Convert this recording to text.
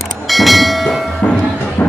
(no speech)